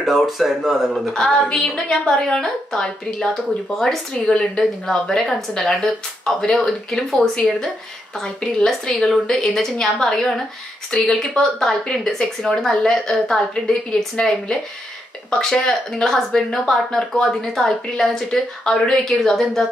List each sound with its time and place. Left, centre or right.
0.0 s speech: centre
1.1 s speech: centre
4.3 s speech: left
4.8 s speech: centre